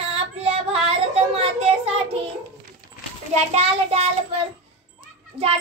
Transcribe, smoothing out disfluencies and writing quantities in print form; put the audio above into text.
आपल्या भारत मातेसाठी. ज्या डाल डाल पर.